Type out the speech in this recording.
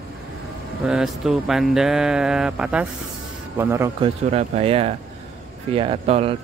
Restu Panda Patas Ponorogo Surabaya via tol.